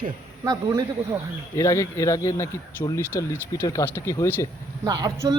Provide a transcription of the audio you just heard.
না, দুর্নীতি কোথাও হয়নি। এর আগে নাকি 40টা লিচপিটের কাজটা কি হয়েছে? না, 48।